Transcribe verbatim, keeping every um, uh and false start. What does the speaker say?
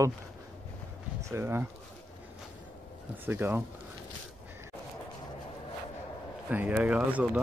See that? That's the gold. There you go, guys, all done.